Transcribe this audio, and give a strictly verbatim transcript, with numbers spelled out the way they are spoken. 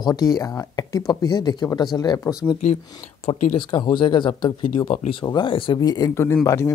बहुत ही active puppy है, देख के पता चल रहा है। Approximately forty days का हो जाएगा जब तक वीडियो पब्लिश होगा। ऐसे भी एक दो दिन बाद ही मैं।